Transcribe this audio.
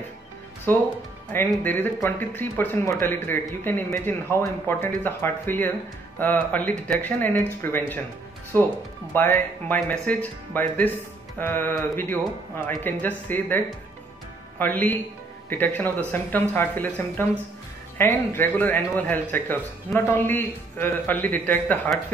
So, and there is a 23% mortality rate. You can imagine how important is the heart failure early detection and its prevention. So by my message, by this video, I can just say that early detection of the symptoms, heart failure symptoms, and regular annual health checkups not only early detect the heart